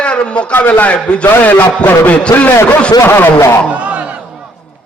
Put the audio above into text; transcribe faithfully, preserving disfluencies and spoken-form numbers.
মোকাবেলায় বিজয় লাভ করবে। চিল্লায় এখন সুবহানাল্লাহ।